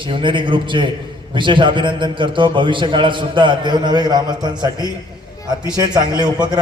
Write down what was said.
शिवनेरी ग्रुपचे विशेष अभिनंदन करतो. भविष्य काळात सुद्धा देवन्हावे ग्रामस्थांसाठी अतिशय चांगले उपक्रम.